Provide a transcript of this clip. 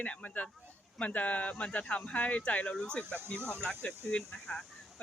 เนี่ยมันจะทำให้ใจเรารู้สึกแบบมีความรักเกิดขึ้นนะคะ